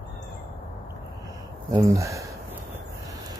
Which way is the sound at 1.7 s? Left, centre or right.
Centre.